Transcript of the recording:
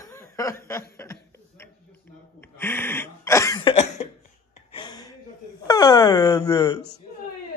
Ai, meu Deus.